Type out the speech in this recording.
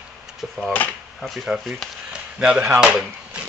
The fog. Happy, happy. Now the Howling.